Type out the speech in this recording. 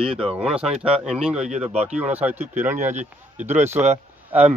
تے ہن اساں اتھا اینڈنگ ہوئی گئی، تے باقی ہن اساں اتھے پھرن گئے جی۔ ادھر اس ویلے اے۔